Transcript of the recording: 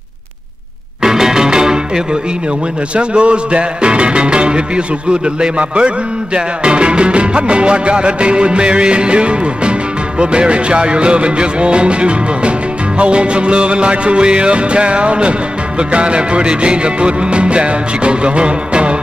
Every evening when the sun goes down, it feels so good to lay my burden down. I know I got a date with Mary Lou, but Mary child, your loving just won't do. I want some loving like the way uptown, the kind that pretty jeans are putting down. She goes to home.